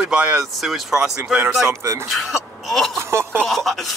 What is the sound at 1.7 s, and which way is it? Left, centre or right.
Speech, right.